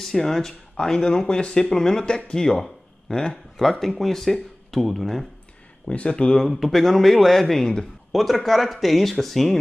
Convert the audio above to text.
Iniciante ainda não conhecer, pelo menos até aqui, ó, né? Claro que tem que conhecer tudo, né? Conhecer tudo. Eu tô pegando meio leve ainda. Outra característica, sim,